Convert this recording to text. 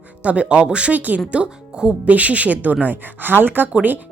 তবে অবশ্যই কিন্তু খুব বেশি সেদ্ধ নয়, হালকা করে।